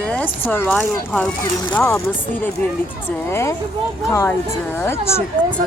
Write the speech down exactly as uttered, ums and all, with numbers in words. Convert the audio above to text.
Survivor parkurunda ablasıyla birlikte kaydı, çıktı.